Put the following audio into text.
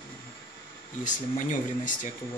Если маневренности, то